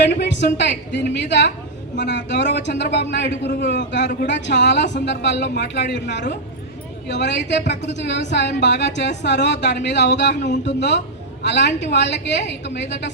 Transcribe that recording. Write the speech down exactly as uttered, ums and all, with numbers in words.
Benefits ఉంటాయి. దీని మీద మన గౌరవ చంద్రబాబు నాయుడు గురు గారు కూడా చాలా సందర్భాల్లో మాట్లాడి ఉన్నారు. ఎవరైతే ప్రకృతి వ్యవసాయం బాగా చేస్తారో, దాని మీద అవగాహన ఉంటుందో, అలాంటి వాళ్ళకే ఇక మీదట.